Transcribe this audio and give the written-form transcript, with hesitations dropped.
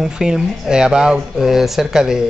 Un film about cerca de.